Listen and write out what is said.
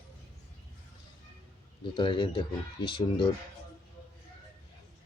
দোতলায় দেখুন কি সুন্দর।